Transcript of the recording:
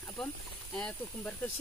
അപ്പം കുക്കുംബർ കൃഷി.